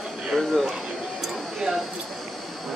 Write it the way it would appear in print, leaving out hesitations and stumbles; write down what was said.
Where's the?